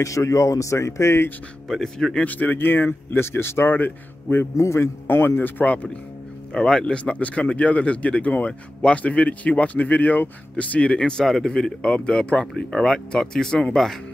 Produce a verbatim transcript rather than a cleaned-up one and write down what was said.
Make sure you're all on the same page. But if you're interested, again, let's get started. We're moving on this property. All right, let's not let's come together. Let's get it going. Watch the video. Keep watching the video to see the inside of the video of the property. All right, talk to you soon. Bye.